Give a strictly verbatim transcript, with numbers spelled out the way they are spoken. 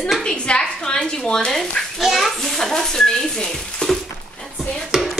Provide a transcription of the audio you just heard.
Isn't that the exact kind you wanted? Yes. Yeah, that's amazing. That's Santa.